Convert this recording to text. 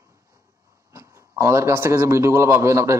আমাদের কাছ থেকে যে ভিডিওগুলো পাবেন আপনি।